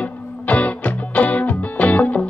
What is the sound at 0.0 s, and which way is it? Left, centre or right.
Music, left.